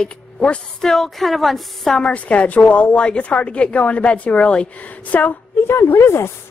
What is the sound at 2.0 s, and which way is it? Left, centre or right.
A woman's voice, left.